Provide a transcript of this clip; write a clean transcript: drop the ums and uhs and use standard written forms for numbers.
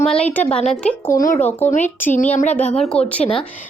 মালাইটা বানাতে কোনো রকমের চিনি আমরা ব্যবহার করছি না।